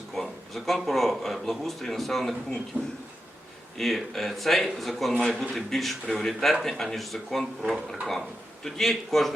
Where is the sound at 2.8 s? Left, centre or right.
Centre.